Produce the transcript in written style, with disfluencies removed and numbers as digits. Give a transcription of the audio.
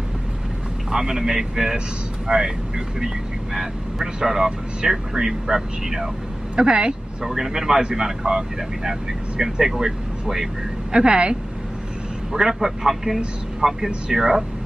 I'm going to make this. All right, do it for the YouTube, Matt. We're going to start off with a syrup cream Frappuccino. Okay. So we're going to minimize the amount of coffee that we have in it because it's going to take away from the flavor. Okay. We're going to put pumpkin syrup.